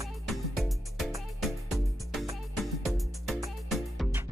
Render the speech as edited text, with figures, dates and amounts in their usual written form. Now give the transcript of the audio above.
(no speech)